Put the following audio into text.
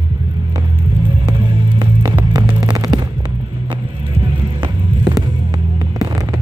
(no speech)